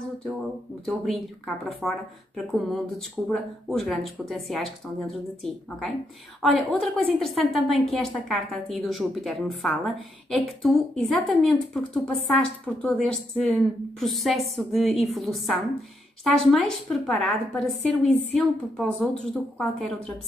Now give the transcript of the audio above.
O teu brilho cá para fora, para que o mundo descubra os grandes potenciais que estão dentro de ti, ok? Olha, outra coisa interessante também que esta carta aqui do Júpiter me fala é que tu, exatamente porque tu passaste por todo este processo de evolução, estás mais preparado para ser o exemplo para os outros do que qualquer outra pessoa.